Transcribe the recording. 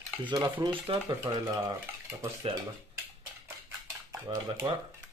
Uso la frusta per fare la pastella. Guarda qua.